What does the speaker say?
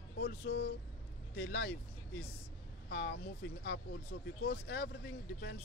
Also, the life is moving up also because everything depends.